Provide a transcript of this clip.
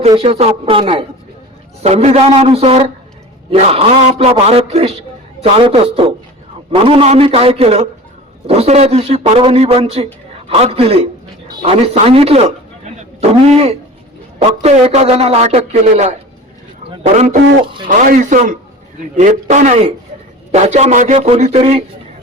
देशाचा अपमान आहे. संविधानानुसार हा आपला भारत देश चालत असतो. म्हणून आम्ही काय केलं, दुसऱ्या दिवशी परभणी बंदची हाक दिली आणि सांगितलं, तुम्ही फक्त एका जणाला अटक केलेला आहे, परंतु हा इसम एकटा नाही, त्याच्या मागे कोणीतरी.